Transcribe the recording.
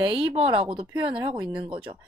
labor라고도 표현을 하고 있는 거죠.